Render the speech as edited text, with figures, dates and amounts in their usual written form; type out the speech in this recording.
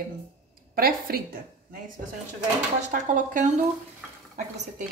pré-frita, né? Se você não tiver, você pode estar colocando a que você tem.